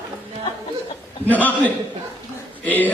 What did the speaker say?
နားနေအေး။